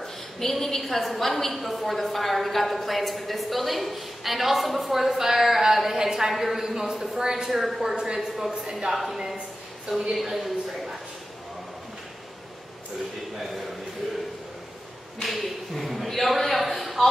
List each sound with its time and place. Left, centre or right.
0.0 s a woman's voice: centre
6.3 s a woman's voice: centre
6.6 s a man's voice: centre
7.2 s a woman's voice: right
7.4 s a woman's voice: centre
7.9 s a woman's voice: right
9.9 s a woman's voice: centre
10.3 s a sound: centre
15.2 s a sound: centre